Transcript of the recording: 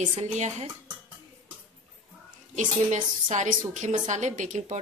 बेसन लिया है, इसमें मैं सारे सूखे मसाले, बेकिंग पाउडर।